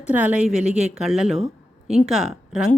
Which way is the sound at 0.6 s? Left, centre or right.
Right.